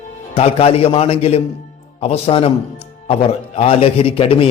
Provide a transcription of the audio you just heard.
താൽക്കാലികമാണെങ്കിലും അവസാനം അവർ ആ ലഹരിക്കടിമ.